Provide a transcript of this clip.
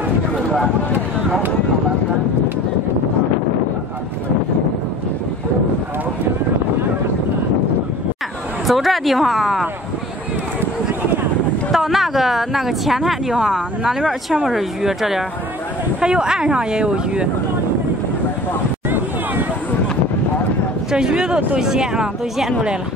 走这地方啊，到那个浅滩地方，那里边全部是鱼，这里还有岸上也有鱼，这鱼都淹了，都淹出来了。